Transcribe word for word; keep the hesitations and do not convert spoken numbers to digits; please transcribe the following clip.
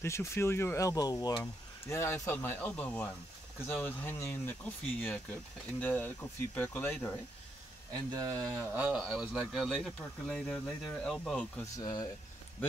Did you feel your elbow warm? Yeah, I felt my elbow warm because I was hanging the coffee uh, cup in the coffee percolator, eh? And uh, oh, I was like, uh, later percolator, later elbow, because uh, but.